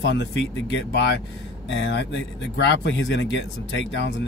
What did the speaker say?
On the feet to get by. And I think the grappling, he's going to get some takedowns in